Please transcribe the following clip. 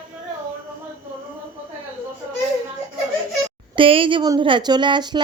তো এই যে বন্ধুরা চলে আসলাম।